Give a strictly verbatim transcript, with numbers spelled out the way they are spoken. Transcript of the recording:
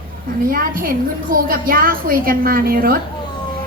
อนุญาตเห็นคุณครูกับย่าคุยกันมาในรถ